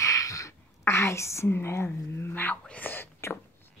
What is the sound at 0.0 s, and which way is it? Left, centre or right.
Whispering, left.